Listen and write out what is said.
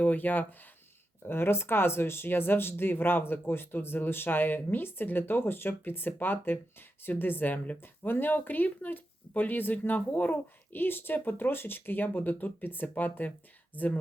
Я розказую, що я завжди в равлику ось тут залишаю місце для того, щоб підсипати сюди землю. Вони окріпнуть, полізуть нагору, і ще потрошечки я буду тут підсипати землю.